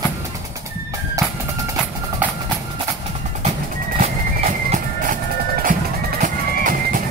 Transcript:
(no speech)